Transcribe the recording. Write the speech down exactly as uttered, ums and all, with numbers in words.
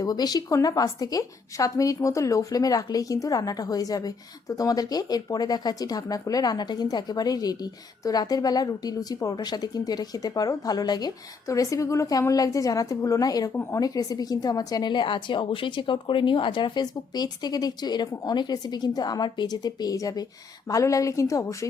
দেবো। বেশিক্ষণ না, পাঁচ থেকে সাত মিনিট মতো লো ফ্লেমে রাখলেই কিন্তু রান্নাটা হয়ে যাবে। তো তোমাদেরকে এরপরে দেখাচ্ছি ঢাকনা খুলে, রান্নাটা কিন্তু একেবারেই রেডি। তো রাতের বেলা রুটি, লুচি, পরোটার সাথে কিন্তু এটা খেতে পারো, ভালো লাগে। তো রেসিপিগুলো কেমন লাগছে জানাতে ভুলো না। এরকম অনেক রেসিপি কিন্তু আমার চ্যানেলে আছে, অবশ্যই চেক আউট করে নিও। আর যারা ফেসবুক পেজ থেকে দেখছো, এরকম অনেক রেসিপি কিন্তু আমার পেজেতে পেয়ে যাবে। ভালো লাগলে কিন্তু অবশ্যই।